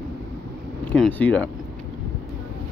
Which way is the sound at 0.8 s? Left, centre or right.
Centre.